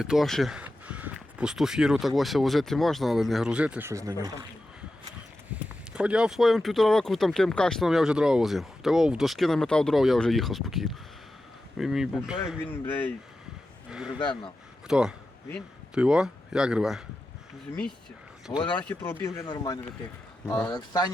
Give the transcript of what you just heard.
То ще пусту фіру так ось возити можна, але не грузити щось на нього. Хоч я в своєму півтора року там тим каштаном я вже дрова возив. Того в дошки наметав дров, я вже їхав спокійно. Він мій був. Що як він, блядь, рве нахуй? Хто? Він Ти його? Як рве? З місця. О, зараз і пробіг вже нормально вже тих. А як сані.